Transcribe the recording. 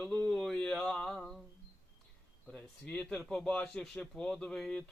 Алілуя! Пресвітер, побачивши подвиги.